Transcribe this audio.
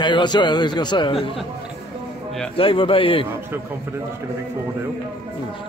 Okay, well, sorry, I was going to say. Yeah. Dave, what about you? I'm still confident it's going to be 4-0.